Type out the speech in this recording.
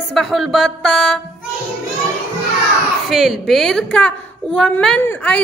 تسبح البطة؟ في البركة. ومن